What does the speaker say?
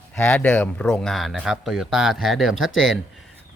แท้เดิมโรงงานนะครับ Toyota แท้เดิมชัดเจน